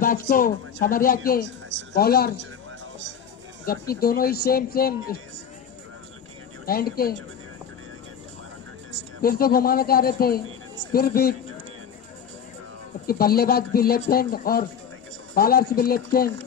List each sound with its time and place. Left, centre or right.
0.0 s speech: left
3.9 s speech: left
6.6 s speech: left
9.2 s speech: left
13.0 s speech: left